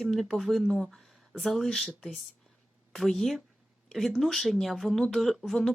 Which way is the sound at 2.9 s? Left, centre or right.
Centre.